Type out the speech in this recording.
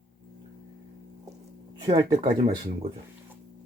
취할 때까지 마시는 거죠.